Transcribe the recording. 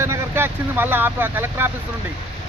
నగర్కే వచ్చింది మళ్ళీ collector office నుండి.